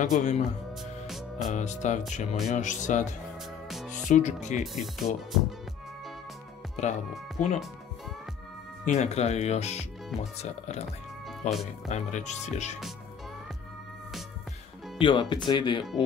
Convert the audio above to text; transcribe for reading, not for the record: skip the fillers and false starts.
Tragovima. Stavit ćemo još sad sudžuke i to pravo puno. I na kraju još mozzarella. Ovi, ajmo reći, svježi. I ova pizza ide u